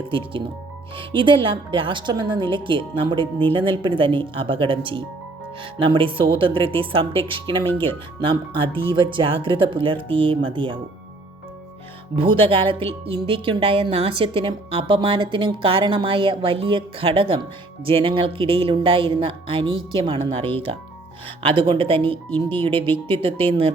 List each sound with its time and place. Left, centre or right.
0.9 s speech: centre
12.1 s speech: right